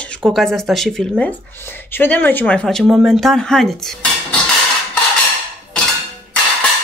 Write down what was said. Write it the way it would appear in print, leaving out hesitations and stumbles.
Și cu ocazia asta și filmez. Și vedem noi ce mai facem momentan. Haideți!